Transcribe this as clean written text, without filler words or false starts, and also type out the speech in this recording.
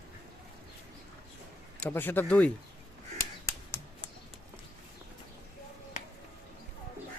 তারপর সেটা দুই।